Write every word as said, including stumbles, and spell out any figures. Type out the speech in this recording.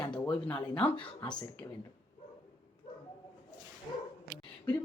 அந்த ஓய்வு நாளை நாம் ஆசரிக்க வேண்டும்.